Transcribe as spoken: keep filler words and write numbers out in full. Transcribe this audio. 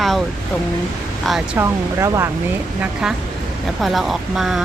าตรง ช่องระหว่างนี้นะคะแต่พอเราออกมา